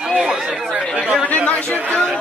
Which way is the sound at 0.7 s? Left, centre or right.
Right.